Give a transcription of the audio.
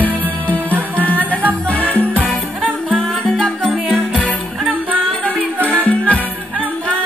ทำท่าจะจับตรงนั้น ทำท่าจะจับตรงเนี้ย ทำท่าจะวิ่งตรงนั้น ทำท่า